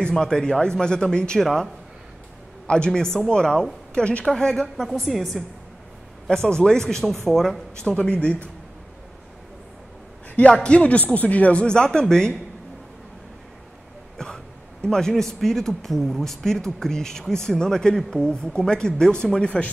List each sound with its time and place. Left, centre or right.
0.0 s a woman's voice: centre
4.3 s a woman's voice: centre
6.2 s speech: centre
7.7 s speech: centre
10.6 s speech: left
11.6 s speech: centre
14.1 s speech: centre